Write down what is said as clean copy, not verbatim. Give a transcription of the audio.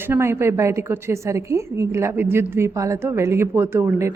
దర్శనం అయిపోయి బయటికి వచ్చేసరికి ఇలా విద్యుత్ దీపాలతో వెలిగిపోతూ ఉండే.